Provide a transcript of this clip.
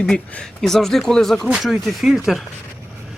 Бік. І завжди, коли закручуєте фільтр,